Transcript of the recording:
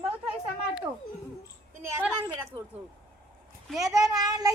બહુ થઈ સમાર તો. તે નેદવાનું બેટા થોડું થોડું. નેદવાનું આ લઈ.